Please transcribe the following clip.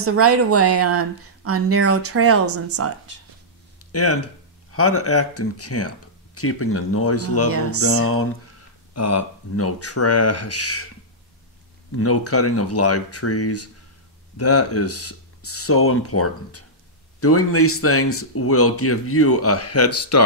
The right of way on narrow trails and such. And how to act in camp, keeping the noise level down, no trash, no cutting of live trees. That is so important. Doing these things will give you a head start.